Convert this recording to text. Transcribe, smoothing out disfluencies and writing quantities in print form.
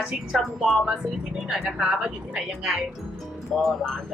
ชิกชาบูมอมาซื้อที่นี่หน่อยนะคะว่าอยู่ที่ไหนยังไง ก็ร้าน